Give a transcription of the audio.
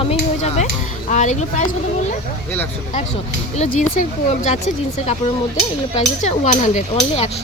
কমই হয়ে যাবে। আর এগুলো প্রাইস কত বললে? 100। 100। এগুলো জিন্সের যাচ্ছে, জিন্সের কাপড়ের মধ্যে। এগুলো প্রাইস হচ্ছে 100, অনলি 100।